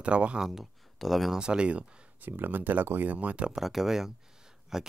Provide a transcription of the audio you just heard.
Trabajando, todavía no ha salido. Simplemente la cogí de muestra para que vean. Aquí.